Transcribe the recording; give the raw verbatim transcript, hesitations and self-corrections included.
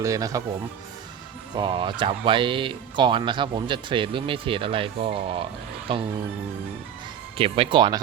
เลยนะครับผม ก็จับไว้ก่อนนะครับ ผมจะเทรดหรือไม่เทรดอะไรก็ ต้อง เก็บไว้ก่อนนะครับ